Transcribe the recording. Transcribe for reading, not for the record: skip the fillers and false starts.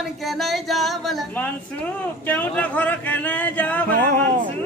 କେ ନାଇଁ ଯା ବୋଲେ। ମାନସୁ, କେଉଁଟା ଘର କେ ନାଇଁ ଯା ବୋଲେ ମାନସୁ।